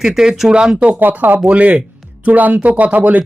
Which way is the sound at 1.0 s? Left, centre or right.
Right.